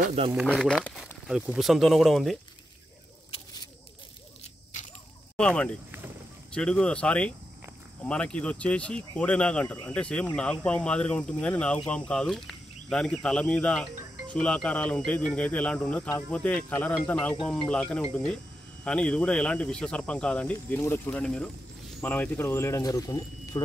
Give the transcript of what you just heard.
దాని మూమెంట్ కూడా అది కుబుసంతోనూ కూడా ఉంది. అండి చెడుగు సారీ, మనకి ఇది వచ్చేసి కోడెనాగు అంటారు. అంటే సేమ్ నాగుపాము మాదిరిగా ఉంటుంది కానీ నాగుపాము కాదు. దానికి తల మీద శూలాకారాలు ఉంటాయి, దీనికైతే ఎలాంటి ఉండదు. కాకపోతే కలర్ అంతా నాగుపాము లాగానే ఉంటుంది. కానీ ఇది కూడా ఎలాంటి విషసర్పం కాదండి. దీన్ని కూడా చూడండి మీరు, మనమైతే ఇక్కడ వదిలేయడం జరుగుతుంది. చూడండి.